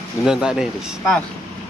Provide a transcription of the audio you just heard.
Bener tak nih, Dis. Pas.